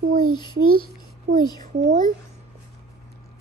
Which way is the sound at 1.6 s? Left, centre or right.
Right.